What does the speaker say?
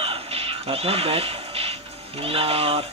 But not bad. Not.